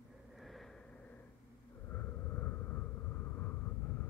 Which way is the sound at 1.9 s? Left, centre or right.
Left.